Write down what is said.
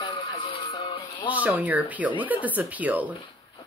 Showing your appeal. Look at this appeal.